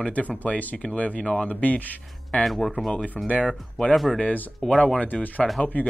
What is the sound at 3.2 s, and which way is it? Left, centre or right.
Speech, centre.